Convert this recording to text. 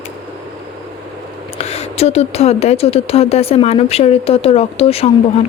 চতুর্থ অধ্যায় আছে মানব শরীরতত্ত্ব, রক্ত ও সংবহন।